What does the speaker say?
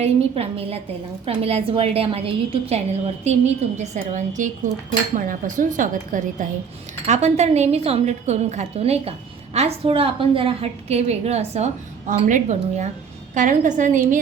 मी Pramila Telang, Pramila's world या माझ्या YouTube चॅनलवरती मी तुमच्या सर्वांचे खूप खूप मनापासून स्वागत करीत आहे. आपण तर नेहमीच ऑमलेट करून खातो, नाही का? आज थोडं आपण जरा हटके वेगळं असं ऑमलेट बनवूया, कारण कसं नेहमी.